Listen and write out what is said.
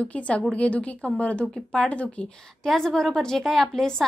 दुखीचा, गुडघेदुखी, कंबरदुखी, पाठदुखी, त्याचबरोबर जे काही आपले